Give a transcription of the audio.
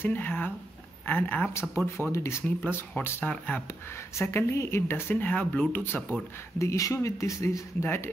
Have an app support for the Disney Plus Hotstar app. Secondly, it doesn't have Bluetooth support. The issue with this is that